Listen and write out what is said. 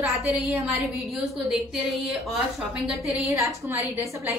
आते रहिए, हमारे वीडियोस को देखते रहिए और शॉपिंग करते रहिए राजकुमारी ड्रेस सप्लाई।